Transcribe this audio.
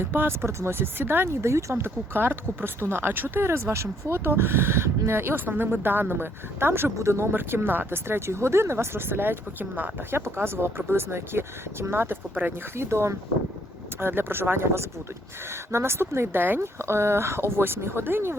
Паспорт, вносять всі дані і дають вам таку картку просту на А4 з вашим фото і основними даними. Там же буде номер кімнати. З 3-ї години вас розселяють по кімнатах. Я показувала приблизно, які кімнати в попередніх відео для проживання у вас будуть. На наступний день о 8 годині.